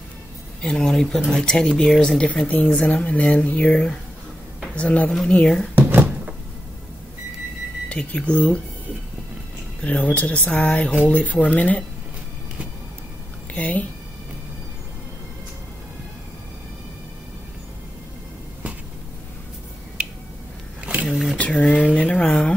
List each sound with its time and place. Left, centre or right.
0.6 s speech: centre
5.8 s cupboard open or close: right
7.9 s speech: centre
9.8 s speech: centre
13.6 s speech: left
20.8 s a sound: centre
21.1 s a sound: centre
21.4 s a sound: centre
21.6 s speech: centre